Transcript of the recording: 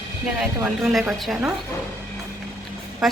నేనైతే వంట రూమ్లోకి వచ్చాను.